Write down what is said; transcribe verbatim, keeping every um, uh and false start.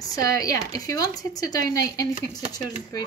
So yeah, if you wanted to donate anything to Children's Bereavement